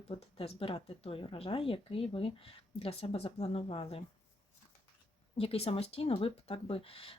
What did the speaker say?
Будете збирати той урожай, який ви для себе запланували, який самостійно ви б так би.